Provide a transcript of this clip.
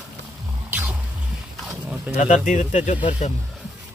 ᱞᱟᱛᱟᱨ ᱛᱤ ᱛᱮ ᱡᱚᱫ ᱯᱷᱟᱨᱪᱟᱭ ᱢᱮ᱾